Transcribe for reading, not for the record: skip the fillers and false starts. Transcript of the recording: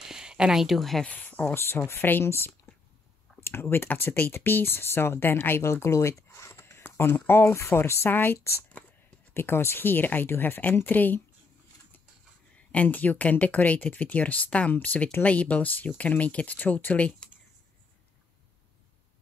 And I do have also frames with acetate piece, so then I will glue it on all four sides, because here I do have entry. And you can decorate it with your stamps, with labels. You can make it totally.